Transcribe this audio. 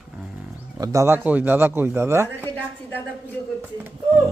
আর দাদা কই? দাদা কই? দাদা দাদাকে ডাকছি, দাদা পুজো করছে।